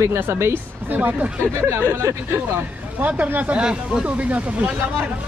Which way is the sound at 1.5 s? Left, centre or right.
Right.